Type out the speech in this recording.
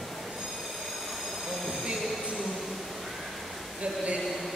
On field 2, Dublin.